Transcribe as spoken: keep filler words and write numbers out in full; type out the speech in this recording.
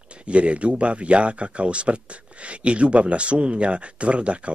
Jer je ljubav jaka kao smrt i ljubavna sumnja tvrda kao